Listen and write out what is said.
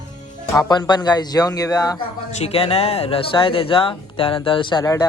आपण पण गाईज जेवण घेऊया. चिकन आहे, रसा आहे त्याचा, त्यानंतर सॅलड आहे.